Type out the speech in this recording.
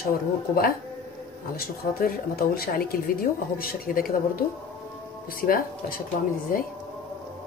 هوريهولكم بقى علشان خاطر ما اطولش عليكي الفيديو. اهو بالشكل ده كده برضو. بصي بقى شكله عامل إزاي.